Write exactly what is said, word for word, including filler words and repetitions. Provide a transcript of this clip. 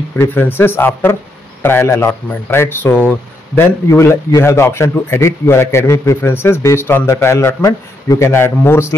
Preferences after trial allotment, right? So then you will you have the option to edit your academic preferences based on the trial allotment. You can add more.